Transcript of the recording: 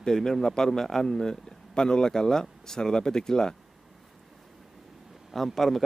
Περιμένουμε να πάρουμε, αν πάνε όλα καλά, 45 κιλά. Αν πάρουμε